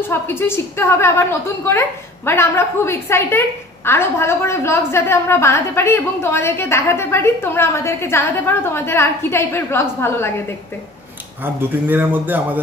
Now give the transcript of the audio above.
সবকিছুই শিখতে হবে আবার নতুন করে, বাট আমরা খুব এক্সাইটেড আরো ভালো করে ভ্লগস যাতে আমরা বানাতে পারি এবং তোমাদেরকে দেখাতে পারি। তোমরা আমাদেরকে জানাতে পারো তোমাদের আর কি টাইপের ভ্লগস ভালো লাগে দেখতে। আর 2-3 দিনের মধ্যে আমাদের।